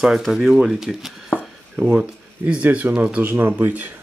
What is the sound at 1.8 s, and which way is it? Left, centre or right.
Speech, right.